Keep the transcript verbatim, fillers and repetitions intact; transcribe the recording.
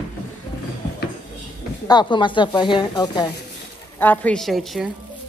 I'll put my stuff right here. Okay. I appreciate you.